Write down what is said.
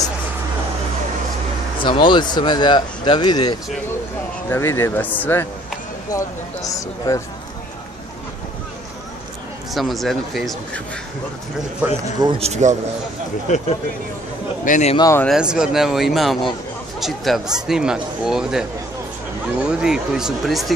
Zamolili su me da vide vas sve. Super. Samo za jednu Facebook grupu. Meni je malo nezgodno, evo imamo čitav snimak ovde ljudi koji su pristigli.